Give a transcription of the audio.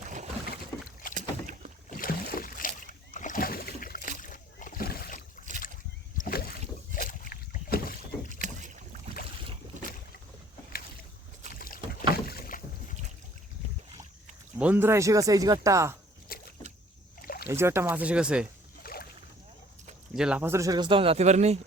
বন্ধুরা এসে গেছে এই জায়গাটা, এই জায়গাটা মাছ এসে গেছে। যে লাফাচড়ে সের কাছে তখন যেতে পারিনি।